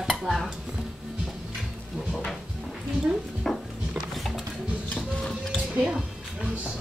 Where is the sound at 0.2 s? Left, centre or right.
Centre.